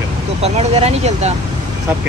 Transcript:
तो परमिट वगैरह नहीं चलता? सब।